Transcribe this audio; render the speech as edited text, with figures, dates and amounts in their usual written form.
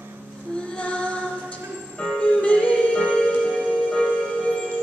Loved me.